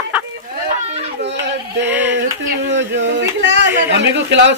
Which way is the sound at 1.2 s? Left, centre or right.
Right.